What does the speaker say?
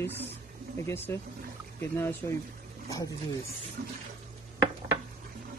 This, I guess so. Okay, now I'll show you how to do this.